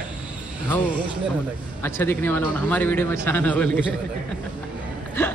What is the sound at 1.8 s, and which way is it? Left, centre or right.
Speech, centre.